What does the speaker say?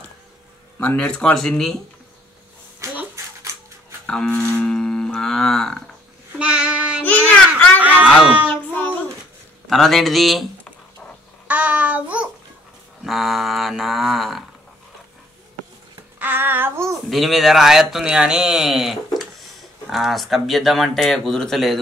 మనం నేర్చుకోవాల్సింది అమ్మా. ఆవు. తర్వాత ఏంటిది? ఆవు. నానా. ఆవు. దీని మీద రాయొత్తుంది కానీ స్క్రబ్ చేద్దామంటే కుదురుతలేదు.